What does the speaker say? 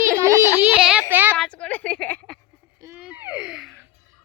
E F F. কাজ করে দিবে।